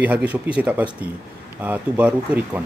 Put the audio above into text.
Harga Shopee saya tak pasti. Tu baru ke recon.